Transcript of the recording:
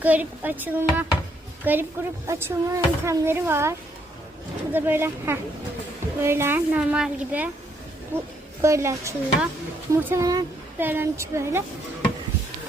Garip grup açılma yöntemleri var. Bu da böyle, böyle normal gibi. Bu böyle açılıyor. Muhtemelen böyle içi böyle.